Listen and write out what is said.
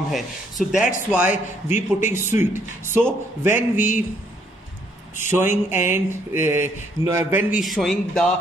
Hai. So that's why we putting sweet. So when we showing and when we showing the